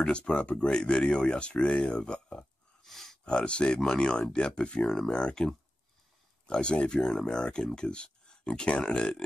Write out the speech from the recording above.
I just put up a great video yesterday of how to save money on dip if you're an American. I say if you're an American because in Canada